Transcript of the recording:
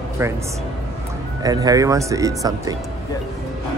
Friends. And Harry wants to eat something. Yes.